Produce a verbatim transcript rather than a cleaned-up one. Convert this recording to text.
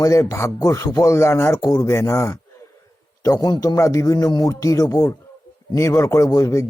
তোমাদের ভাগ্য সুফল দান আর করবে না। তখন তোমরা বিভিন্ন মূর্তির ওপর নির্ভর করে বসবে।